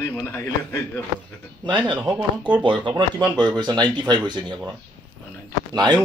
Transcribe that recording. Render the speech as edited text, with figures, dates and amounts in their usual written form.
ইমান হাঁহিলে হৈ যাব। নাই, নহ'ব নহয়। ক'ৰ বয়স আপোনাৰ? কিমান বয়স হৈছে? 95 হৈছে নি আপোনাৰ? নাই।